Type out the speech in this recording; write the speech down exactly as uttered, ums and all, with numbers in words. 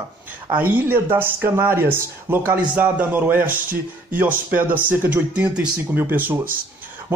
A Ilha das Canárias, localizada a noroeste e hospeda cerca de oitenta e cinco mil pessoas.